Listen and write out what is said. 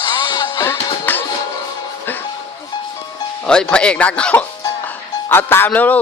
เฮ้ยพระเอกดักเอาตามเร็วๆ